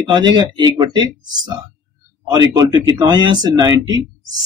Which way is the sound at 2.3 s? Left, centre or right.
Centre.